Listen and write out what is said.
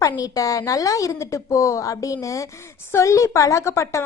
பண்ணிட்ட, நல்லா இருந்துட்டு போ அப்படின்னு சொல்லி பழக்கப்பட்டவங்க.